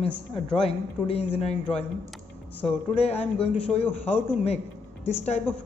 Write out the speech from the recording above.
Means a drawing, 2D engineering drawing. So today I am going to show you how to make this type of